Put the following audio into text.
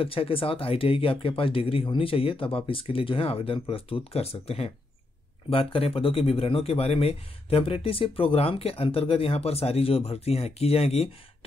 कक्षा के साथ ITI की आपके पास डिग्री होनी चाहिए, तब आप इसके लिए जो है आवेदन प्रस्तुत कर सकते हैं। बात करें पदों के विवरणों के बारे में तो अप्रेंटिसशिप प्रोग्राम के अंतर्गत यहाँ पर सारी जो भर्तियां की जाएंगी।